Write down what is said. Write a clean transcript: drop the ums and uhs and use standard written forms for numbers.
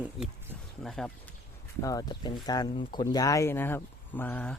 อิฐนะครับ ก็จะเป็นการขนย้ายนะครับ มา